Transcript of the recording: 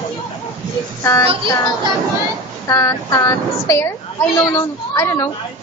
Tan, tan, tan, tan. Spare? I no. I don't know.